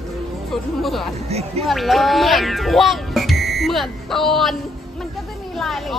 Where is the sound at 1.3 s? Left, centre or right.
Right.